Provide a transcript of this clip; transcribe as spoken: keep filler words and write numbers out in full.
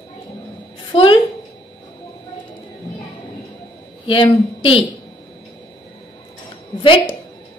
Full, empty, wet.